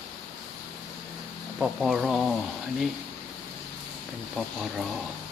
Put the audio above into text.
ปปรอันนี้ เป็นปปร.